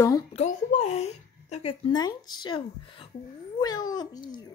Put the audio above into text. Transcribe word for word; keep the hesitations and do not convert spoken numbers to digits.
Don't go away. The Night Show will be